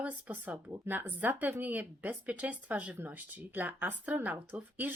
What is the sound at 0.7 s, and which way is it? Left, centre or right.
Speech, right.